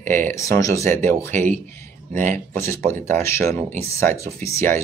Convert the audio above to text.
São José del Rei, né? Vocês podem estar achando em sites oficiais.